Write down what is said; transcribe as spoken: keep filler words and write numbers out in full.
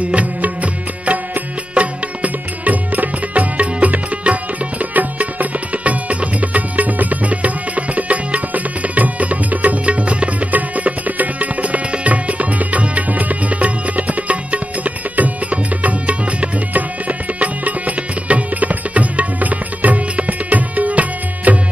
(no speech)